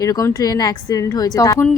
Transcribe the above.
এরকম train accident হয়েছে। তখন।